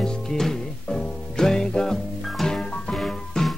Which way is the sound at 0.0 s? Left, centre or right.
Centre.